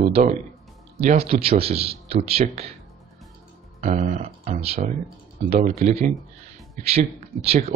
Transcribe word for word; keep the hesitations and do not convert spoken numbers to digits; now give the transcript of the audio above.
You have two choices to check. Uh, I'm sorry, double clicking, check check.